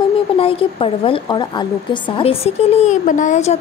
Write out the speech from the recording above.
में बनाएंगे परवल और आलू के साथ। बेसिकली ये बनाया जाता।